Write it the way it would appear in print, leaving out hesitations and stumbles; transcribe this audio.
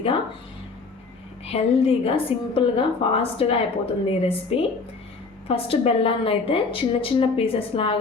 హెల్తీగా, సింపుల్గా, ఫాస్ట్గా అయిపోతుంది ఈ రెసిపీ. ఫస్ట్ బెల్లాన్ని అయితే చిన్న చిన్న పీసెస్ లాగా.